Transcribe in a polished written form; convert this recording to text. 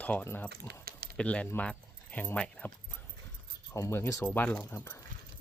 ธรนะครับ เป็นแลนด์มาร์คแห่งใหม่นะครับ ของเมืองยโสบ้านเรานะครับ